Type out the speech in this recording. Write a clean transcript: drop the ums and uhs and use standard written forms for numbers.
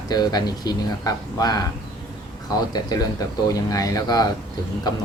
เจอกันอีกทีนึงนะครับว่า เขาจะเจริญเติบโตยังไง แล้วก็ถึงกำหนด